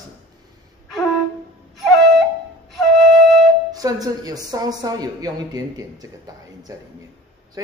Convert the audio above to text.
甚至有稍稍有用一点点这个打音在里面。所以。